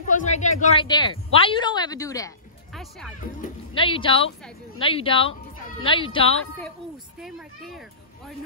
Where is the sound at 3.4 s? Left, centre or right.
Centre.